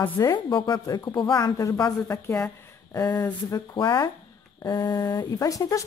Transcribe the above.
Bazy, bo akurat kupowałam też bazy takie zwykłe i właśnie też.